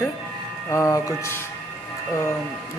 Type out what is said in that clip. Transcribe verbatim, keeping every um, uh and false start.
आ, कुछ आ,